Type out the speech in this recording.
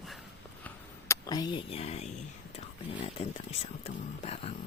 Ay, ay, ay. Ito, kunin natin itong isang tong parang